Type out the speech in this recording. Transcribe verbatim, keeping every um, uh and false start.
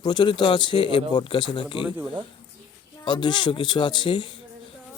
প্রচলিত আছে এ বটগাছে নাকি অদৃশ্য কিছু আছে।